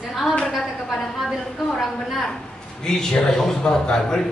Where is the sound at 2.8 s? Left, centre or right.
Centre.